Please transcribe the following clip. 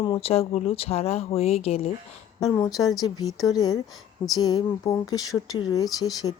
মোচাগুলো ছাড়া হয়ে গেলে আর মোচার যে ভিতরের যে পঙ্কেশ্বরটি রয়েছে।